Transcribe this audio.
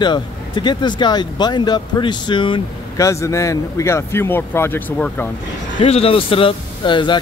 To get this guy buttoned up pretty soon, because and then we got a few more projects to work on. Here's another setup. Is